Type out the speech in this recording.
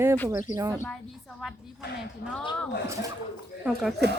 อพ่อแม่พี่น้อง สบายดีสวัสดีพ่อแม่พี่น้อง เฮาก็ขึ้น